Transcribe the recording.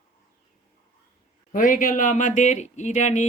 হয়ে গেল আমাদের ইরানি।